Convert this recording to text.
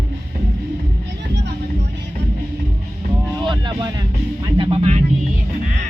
อย่าลืมได้บอกมันตัวใหญ่กว่าหนู รูดแล้วบ่นะ มันจะประมาณนี้นะ